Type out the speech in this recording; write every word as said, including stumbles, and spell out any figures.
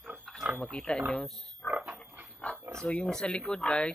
So makita nyo. So yung sa likod guys,